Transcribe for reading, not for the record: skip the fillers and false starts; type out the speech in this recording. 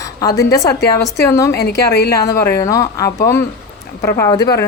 അതിന്റെ സത്യാവസ്ഥയൊന്നും എനിക്കറിയില്ല എന്ന് പറയണു. അപ്പം പ്രഭാവതി പറയണു.